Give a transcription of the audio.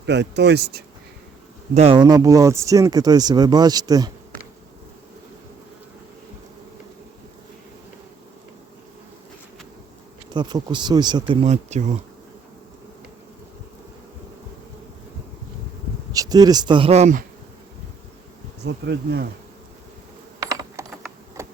5. То есть, да, вона була від стінки, то есть ви бачите. Та фокусуйся ти, мать його. 400 грам за 3 дня.